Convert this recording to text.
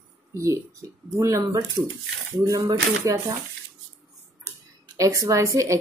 ये rule number 2। Rule number 2 क्या था? एक्स वाई से।